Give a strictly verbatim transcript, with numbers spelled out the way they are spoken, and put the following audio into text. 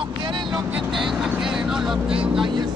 Quieren lo que tenga, quieren no lo tenga y es.